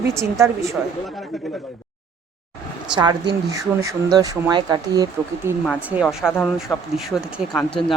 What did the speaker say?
খুবই চিন্তার বিষয়। 4 দিন ভীষণ সুন্দর সময় কাটিয়ে প্রকৃতির মাঝে অসাধারণ সব দৃশ্য দেখে কাঞ্চনজঙ্ঘা।